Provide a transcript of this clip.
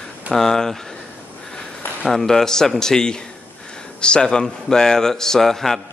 And 77 there that's had